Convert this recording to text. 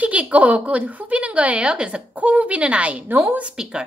Picky 코 후비는 거예요. 그래서 코 후비는 아이, nose picker.